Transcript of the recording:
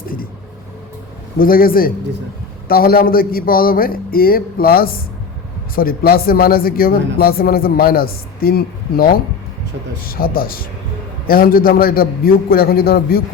3। বোঝা গেছে? জি স্যার। তাহলে আমাদের কি পাওয়া যাবে? এ প্লাস, সরি, প্লাসে মাইনাসে কী হবে? Minus। প্লাসে মাইনাসে মাইনাস, 3 নং 27। 27। এখন যদি আমরা এটা বিয়োগ করি, এখন যদি আমরা বিয়োগ।